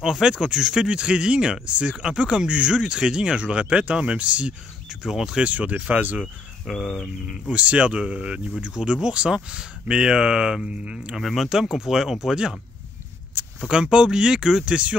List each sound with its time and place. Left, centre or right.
0.0 s speech: centre
5.4 s speech: right
6.2 s speech: centre
7.2 s speech: right
11.1 s speech: centre
13.7 s speech: centre